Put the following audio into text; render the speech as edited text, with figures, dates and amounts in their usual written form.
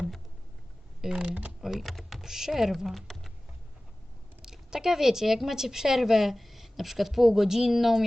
Oj, przerwa. Taka wiecie, jak macie przerwę na przykład półgodzinną.